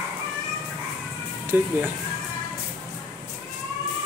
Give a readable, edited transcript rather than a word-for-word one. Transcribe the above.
ठीक भैया।